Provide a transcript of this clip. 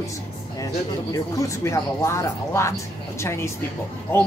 And in Irkutsk we have a lot of Chinese people.